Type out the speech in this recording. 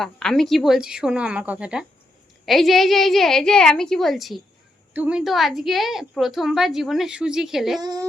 আমি কি বলছি শোনো আমার কথাটা। এই যে এই যে এই যে এই যে আমি কি বলছি, তুমি তো আজকে প্রথমবার জীবনে সুজি খেলে।